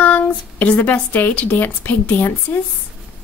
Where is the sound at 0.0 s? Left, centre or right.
Left.